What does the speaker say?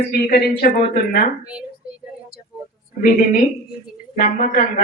స్వీకరించబోతున్న విధిని నమ్మకంగా.